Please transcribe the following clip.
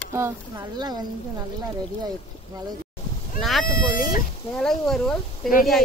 நல்லா வெந்து நல்லா ரெடி ஆயிடுச்சு. மிளகு நாட்டுக்கோழி மிளகு வறுவல் ரெடி.